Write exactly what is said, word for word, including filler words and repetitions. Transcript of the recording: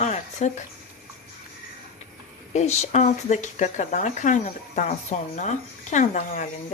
Artık beş altı dakika kadar kaynadıktan sonra kendi halinde.